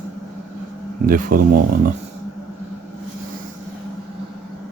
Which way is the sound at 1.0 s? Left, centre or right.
Right.